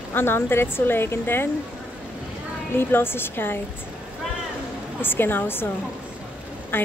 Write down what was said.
An andere zu legen, denn Lieblosigkeit ist genauso.